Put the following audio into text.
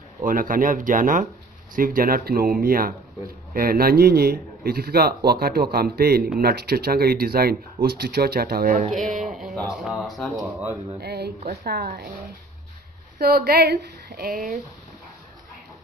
Onekania vijana, si vijana tunaumia. Na nyinyi ikifika wakati wa kampeni mnatuchochanga hii design, usituchoche hata wewe. Okay, Sawa, asante. Poa, wazi man. Iko sawa. So guys.